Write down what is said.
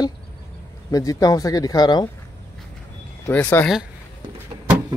मैं जितना हो सके दिखा रहा हूँ। तो ऐसा है।